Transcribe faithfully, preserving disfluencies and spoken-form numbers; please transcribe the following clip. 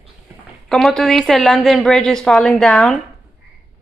¿Cómo tú dices London Bridge is falling down?